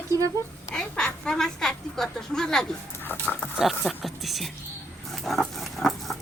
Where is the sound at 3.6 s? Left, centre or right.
Centre.